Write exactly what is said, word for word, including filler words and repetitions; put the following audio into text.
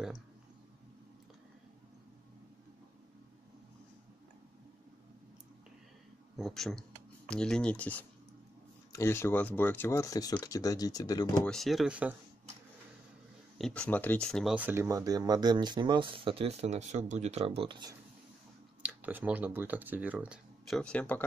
В общем, не ленитесь. Если у вас сбой активации, все-таки дойдите до любого сервиса и посмотрите, снимался ли модем. Модем не снимался, соответственно, все будет работать. То есть можно будет активировать. Все, всем пока.